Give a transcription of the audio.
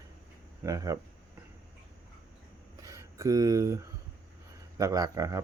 นะครับ คือ หลักๆนะครับ